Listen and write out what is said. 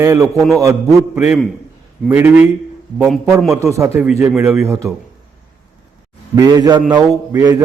લોકોનો અદ્ભુત પ્રેમ મેળવી બમ્પર મતો સાથે વિજય મેળવ્યો હતો. 2009, 2000.